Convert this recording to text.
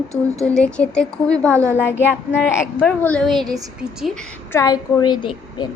তুলতুলে খেতে খুবই ভালো লাগে। আপনারা একবার হলেও এই রেসিপিটি ট্রাই করে দেখবেন।